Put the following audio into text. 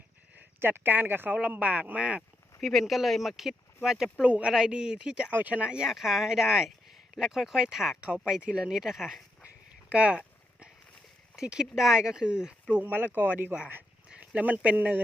จัดการกับเขาลำบากมาก พี่เพนก็เลยมาคิดว่าจะปลูกอะไรดีที่จะเอาชนะหญ้าคาให้ได้ และค่อยๆถากเขาไปทีละนิดนะคะ ก็ ที่คิดได้ก็คือปลูกมะละกอดีกว่า แล้วมันเป็นเนิน